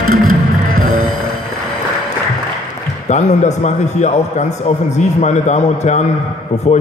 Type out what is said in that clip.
Dann, und das mache ich hier auch ganz offensiv, meine Damen und Herren, bevor ich